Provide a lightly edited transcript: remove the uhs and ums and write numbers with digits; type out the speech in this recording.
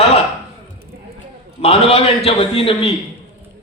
महानुभाव यांच्या वतीनं मी.